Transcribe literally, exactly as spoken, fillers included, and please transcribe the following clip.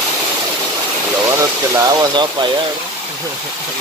Lo bueno es que la agua se va para allá, ¿verdad?